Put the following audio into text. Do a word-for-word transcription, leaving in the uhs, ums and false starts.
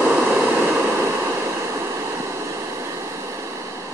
(no speech)